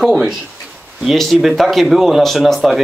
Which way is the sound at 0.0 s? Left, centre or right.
Centre.